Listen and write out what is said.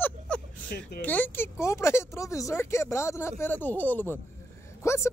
Quem que compra retrovisor quebrado na Feira do Rolo, mano? Quanto você